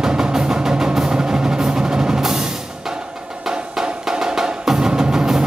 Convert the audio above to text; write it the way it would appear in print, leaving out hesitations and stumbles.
(no speech)